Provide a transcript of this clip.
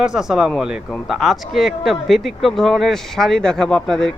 আসসালামু আলাইকুম। তা আজকে একটা ব্যতিক্রম ধরনের শাড়ি দেখাবো আপনাদের।